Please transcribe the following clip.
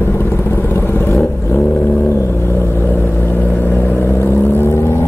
(no speech)